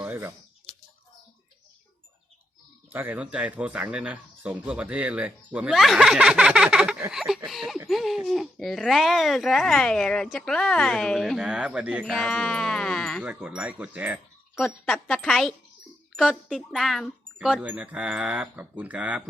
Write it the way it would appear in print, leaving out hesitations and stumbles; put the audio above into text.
อยแบบ ถ้าใครสนใจโทรสั่งได้นะ ส่งทั่วประเทศเลยกลัวไม่ตาย เร่เลยจักเลย ดูเลยนะสวัสดีครับผมช่วยกดไลค์กดแชร์ กดตับตะไคร้ กดติดตาม กด ด้วยนะครับ ขอบคุณครับ